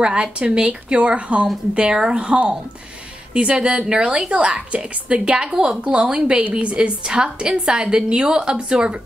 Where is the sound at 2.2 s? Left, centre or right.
Right.